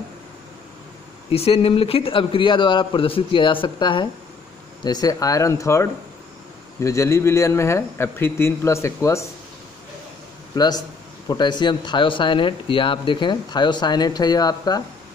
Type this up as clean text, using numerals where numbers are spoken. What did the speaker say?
इसे निम्नलिखित अभिक्रिया द्वारा प्रदर्शित किया जा सकता है, जैसे आयरन थर्ड जो जलीय विलयन में है, Fe3+ aqueous plus potassium thiocyanate, या आप देखें थायोसाइनेट है यह आपका।